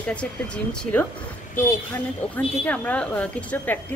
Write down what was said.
কাছে একটা জিম ছিল, তো ওখান থেকে আমরা কিছুটা প্র্যাকটিস।